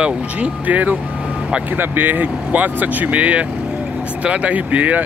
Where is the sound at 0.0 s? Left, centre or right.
Right.